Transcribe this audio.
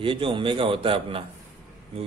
ये जो ओमेगा होता है अपना।